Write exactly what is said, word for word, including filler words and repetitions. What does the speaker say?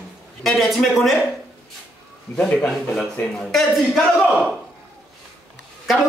Eh, tu me connais? Nzambe kani talakisa ngai. Edi, Kadogo. Kadogo.